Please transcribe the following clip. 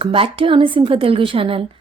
Back to Anu's Info Telugu channel.